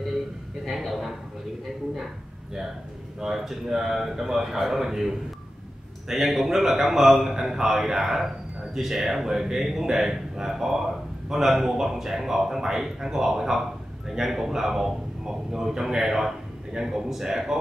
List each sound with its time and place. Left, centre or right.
0.7 s a man's voice: centre
3.2 s a man's voice: centre